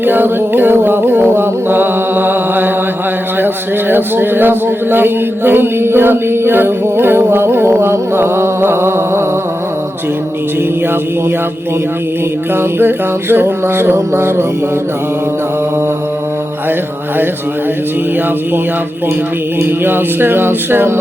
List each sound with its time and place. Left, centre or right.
0.0 s mantra: right
3.4 s a man's voice: right
12.5 s a man's voice: right
19.6 s a man's voice: right